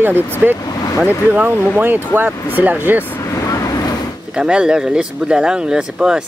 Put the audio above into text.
Ils ont des petits pics, on est plus ronde, moins étroite, ils s'élargissent. C'est comme elle, là, je l'ai sur le bout de la langue, là, c'est pas.